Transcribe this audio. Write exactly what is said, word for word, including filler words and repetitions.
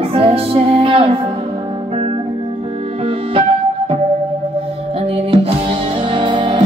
זה שעבר אני נשארת.